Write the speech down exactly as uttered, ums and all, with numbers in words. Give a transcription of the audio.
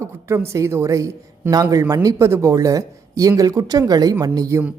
குற்றம் செய்தோரை நாங்கள் மன்னிப்பது போல எங்கள் குற்றங்களை மன்னியும்.